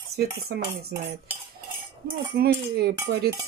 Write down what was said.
Света сама не знает. Ну, вот мы по